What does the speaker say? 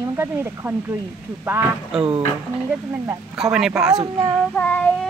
มันก็จะมีแต่คอนกรีตถูกปะ เออ นี่ก็จะเป็นแบบ เข้าไปในป่าสุด No.